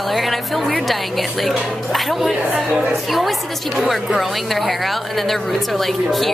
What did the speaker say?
And I feel weird dyeing it. Like, I don't want, you always see those people who are growing their hair out and then their roots are like here.